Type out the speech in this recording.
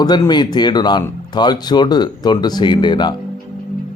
முதன்மையை தேடு நான் தாழ்ச்சியோடு தொண்டு செய்கின்றேனா?